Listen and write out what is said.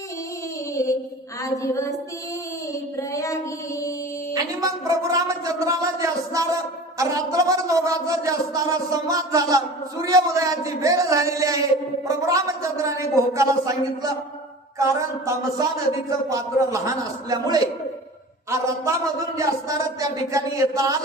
आजी वस्ती प्रयागी. आणि मग प्रभू रामचंद्राला जे असणार रात्रभर दोघांचा जे असणारा संवाद झाला. सूर्योदयाची वेळ झालेली आहे. प्रभू रामचंद्राने गुहकाला सांगितलं, कारण तमसा नदीचं पात्र लहान असल्यामुळे रथामधून जे असणार त्या ठिकाणी येता आलं.